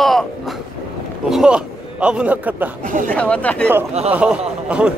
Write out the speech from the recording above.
うわ、危なかった。みんな渡れよ。